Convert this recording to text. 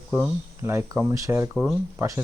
করুন, like, comment, share করুন, পাশে।